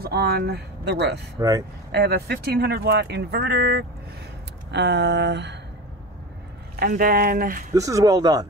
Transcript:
On the roof. Right. I have a 1500 watt inverter, and then this is well done.